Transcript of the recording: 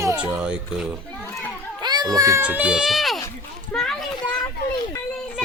વચ્ચે આ એક અલૌકિક જગ્યા છે.